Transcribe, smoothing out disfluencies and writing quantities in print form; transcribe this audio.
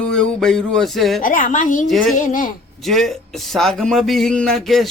એવું બૈરું હશે. અરે, આમાં હિંગ છે ને. જે શાકમાં બી હિંગ નાખે.